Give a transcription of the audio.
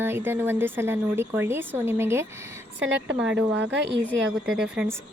ಇದನ್ನು ಒಂದೇ ಸಲ ನೋಡಿಕೊಳ್ಳಿ. ಸೊ ನಿಮಗೆ ಸೆಲೆಕ್ಟ್ ಮಾಡುವಾಗ ಈಸಿ ಆಗುತ್ತದೆ ಫ್ರೆಂಡ್ಸ್.